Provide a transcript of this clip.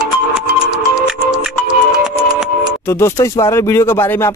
तो दोस्तों इस वायरल वीडियो के बारे में आप।